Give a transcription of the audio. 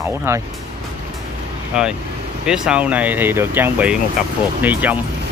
Mẫu thôi. Rồi, phía sau này thì được trang bị một cặp phuộc ni trong.